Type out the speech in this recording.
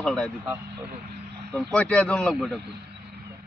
পাল্টাই দিব। তখন কয়টা দেন লাগবে এটা? কই?